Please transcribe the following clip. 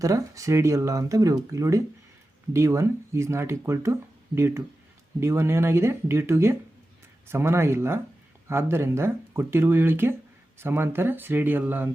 ಶ್ರೇಣಿಯಲ್ಲ ಅಂತ ಬರೀಬೇಕು. ಇಲ್ಲಿ ನೋಡಿ, D1 is not equal to D2. D1 ಏನಾಗಿದೆ? ಡಿ2ಗೆ ಸಮನಾಗಿಲ್ಲ. ಆದ್ದರಿಂದ ಕೊಟ್ಟಿರುವ ಹೇಳಿಕೆ ಸಮಾಂತರ ಶ್ರೇಣಿಯಲ್ಲ ಅಂತ.